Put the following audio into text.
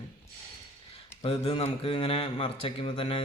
അപ്പോൾ ഇത് നമുക്ക് ഇങ്ങനെ മറിച്ചേക്കുമ്പോൾ തന്നെ.